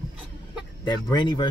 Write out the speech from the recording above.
That Brandy